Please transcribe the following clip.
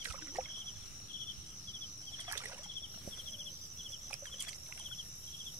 (no speech)